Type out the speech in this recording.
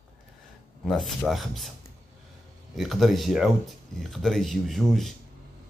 12 7 5. يقدر يجي عود، يقدر يجي جوج.